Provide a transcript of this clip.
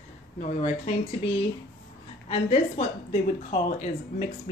Nor do I claim to be. And this, what they would call is mixed